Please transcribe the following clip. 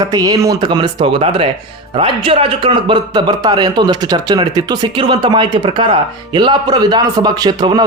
ಕತೆ ಏನು ಅಂತ ಗಮನಿಸ್ತಾ ಹೋಗೋದಾದ್ರೆ, ರಾಜ್ಯ ರಾಜಕಾರಣಕ್ಕೆ ಬರ್ತಾರೆ ಅಂತ ಒಂದಷ್ಟು ಚರ್ಚೆ ನಡೀತಿತ್ತು. ಸಿಕ್ಕಿರುವಂತ ಮಾಹಿತಿ ಪ್ರಕಾರ ಯಲ್ಲಾಪುರ ವಿಧಾನಸಭಾ ಕ್ಷೇತ್ರವನ್ನು.